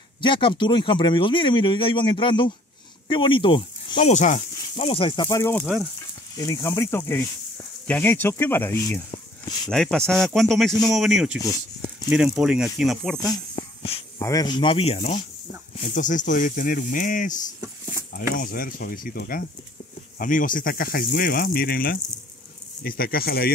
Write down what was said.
Ya capturó enjambre, amigos. Miren, miren, ahí van entrando. Qué bonito. Vamos a destapar y vamos a ver el enjambrito que han hecho. Qué maravilla. La vez pasada, ¿cuántos meses no hemos venido, chicos? Miren, polen aquí en la puerta. A ver, no había, ¿no? No. Entonces esto debe tener un mes. A ver, vamos a ver suavecito acá. Amigos, esta caja es nueva, mírenla. Esta caja la había